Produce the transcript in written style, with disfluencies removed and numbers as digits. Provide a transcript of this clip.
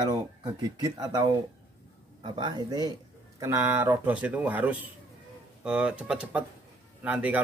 Kalau kegigit atau apa ini kena rodos itu harus cepat-cepat nanti.